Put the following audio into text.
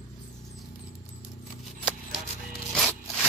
Saturday.